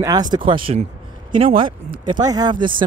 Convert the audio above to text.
Ask the question, you know what? If I have this